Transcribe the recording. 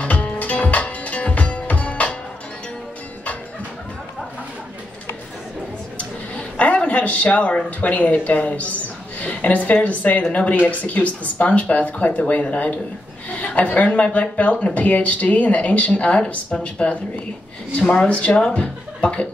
I haven't had a shower in 28 days, and it's fair to say that nobody executes the sponge bath quite the way that I do. I've earned my black belt and a PhD in the ancient art of sponge bathery. Tomorrow's job, bucket.